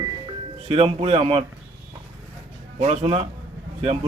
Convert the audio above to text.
শ্রীরামপুরে আমার পড়াশোনা, শ্রীরামপুর।